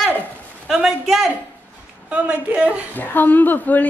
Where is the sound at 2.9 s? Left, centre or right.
Left.